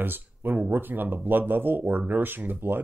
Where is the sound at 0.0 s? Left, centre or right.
Right.